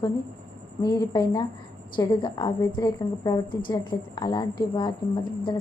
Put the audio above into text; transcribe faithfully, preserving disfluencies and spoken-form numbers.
మీపైన చెడుగా వ్యతిరేకంగా ప్రవర్తించినట్లయితే అలాంటి వారిని.